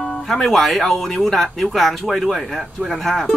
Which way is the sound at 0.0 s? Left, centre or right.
Centre.